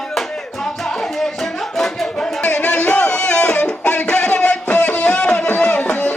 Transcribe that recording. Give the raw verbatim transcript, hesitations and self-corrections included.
కంసాల చేసిన.